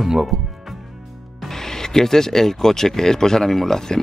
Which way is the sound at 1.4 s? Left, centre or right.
Centre.